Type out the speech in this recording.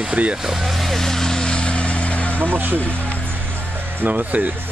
Приехал. На машине. На машине.